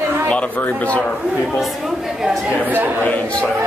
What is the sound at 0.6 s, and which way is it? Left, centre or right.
Speech, left.